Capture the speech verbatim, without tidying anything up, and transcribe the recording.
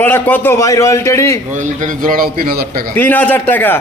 জোড়াটা কত ভাই royal teddy? Royal teddy জোড়াটাও তিন হাজার টাকা। তিন হাজার টাকা।